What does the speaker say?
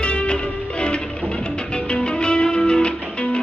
(no speech)